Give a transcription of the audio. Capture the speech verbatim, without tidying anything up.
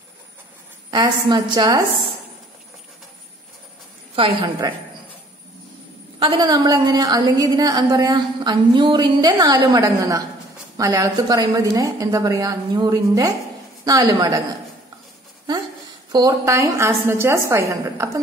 As much as five hundred. അതിനെ നമ്മൾ എങ്ങനെ, അല്ലെങ്കിൽ ഇതിനെ എന്താ പറയാ, അഞ്ഞൂറിന്റെ നാല് മടങ്ങുന്ന മലയാളത്തിൽ പറയുമ്പോ ഇതിനെ എന്താ പറയാ, അഞ്ഞൂറിന്റെ നാല് മടങ്ങ്, four time as much as five hundred. അപ്പൊ.